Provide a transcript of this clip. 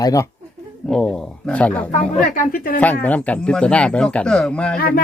เนาะโอ้ใช่แล้ว ฟังไปด้วยการพิจารณา ฟังไปน้ำกันพิจารณาไปน้ำกัน ด็อกเตอร์มาอย่าง